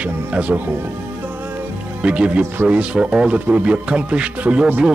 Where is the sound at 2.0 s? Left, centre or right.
Centre.